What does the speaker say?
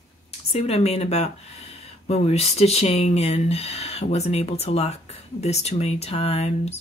See what I mean about when we were stitching and I wasn't able to lock this too many times?